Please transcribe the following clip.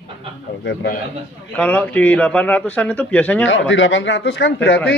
Kalau tetra. Kalau di 800-an itu biasanya apa? Kalau di 800 kan berarti